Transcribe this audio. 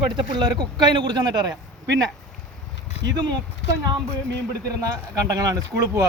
പഠിച്ച പിള്ളേർക്കൊക്കെ അതിനെക്കുറിച്ച് വന്നിട്ട് അറിയാം. പിന്നെ ഇത് മൊത്തം ഞാൻ മീൻ പിടിച്ചിരുന്ന കണ്ടങ്ങളാണ് സ്കൂളിൽ പോവാ.